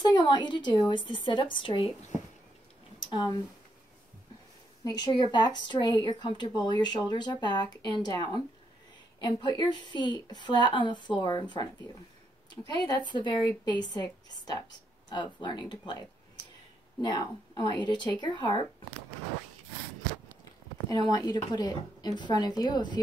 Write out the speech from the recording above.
Thing I want you to do is to sit up straight. Make sure your back's straight, you're comfortable, your shoulders are back and down, and put your feet flat on the floor in front of you. Okay, that's the very basic steps of learning to play. Now, I want you to take your harp and I want you to put it in front of you a few